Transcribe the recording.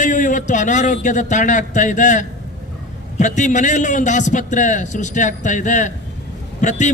ಇವತ್ತು ಅನಾರೋಗ್ಯದ ತಾಣ ಆಗ್ತಾ ಇದೆ. ಪ್ರತಿ ಮನೆಯಲ್ಲೂ ಒಂದು ಆಸ್ಪತ್ರೆ ಸೃಷ್ಟಿ ಆಗ್ತಾ ಇದೆ. ಪ್ರತಿ.